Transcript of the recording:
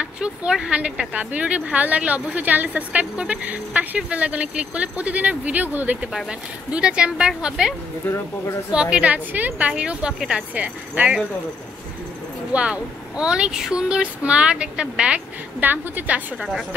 মাত্র 400 টাকা। ভিডিওটি ভালো লাগলে অবশ্যই চ্যানেলে সাবস্ক্রাইব করবেন, পাশের বেল আইকনে ক্লিক করলে প্রতিদিনের ভিডিওগুলো দেখতে পারবেন। দুটা চেম্বার হবে, পকেট আছে, বাহিরেও পকেট আছে। আর ওয়াও, অনেক সুন্দর স্মার্ট একটা ব্যাগ, দাম হচ্ছে 400 টাকা।